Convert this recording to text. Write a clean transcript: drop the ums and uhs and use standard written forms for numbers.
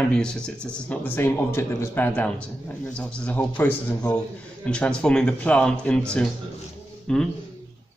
Be used for tzitzis. It's not the same object that was bowed down to. Right? There's obviously a whole process involved in transforming the plant into.